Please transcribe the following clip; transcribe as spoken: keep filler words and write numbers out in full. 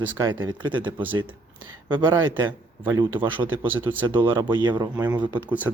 Натискаєте "Відкрити депозит". Вибираєте валюту вашого депозиту, це долар або євро, в моєму випадку це.